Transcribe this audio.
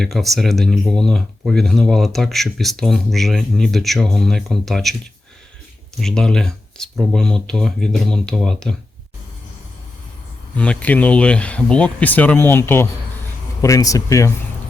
Яка всередині, бо вона повідгнивала так, що пістон вже ні до чого не контачить. Тож далі спробуємо то відремонтувати. Накинули блок після ремонту. В принципі,